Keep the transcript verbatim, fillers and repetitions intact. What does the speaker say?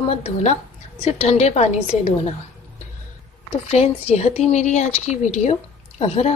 मत धोना, सिर्फ ठंडे पानी से धोना। तो फ्रेंड्स, यह थी मेरी आज की वीडियो। अगर।